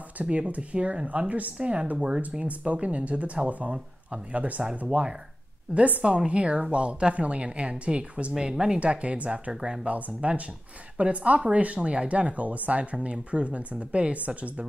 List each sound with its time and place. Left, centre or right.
0.2 s speech: right
2.4 s speech: right
5.8 s speech: right
6.0 s speech: right
8.4 s speech: centre
8.7 s speech: right
9.5 s speech: centre
9.8 s speech: right